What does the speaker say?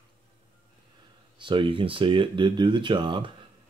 So you can see it did do the job.